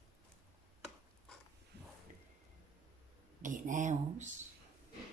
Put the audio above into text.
Guineus.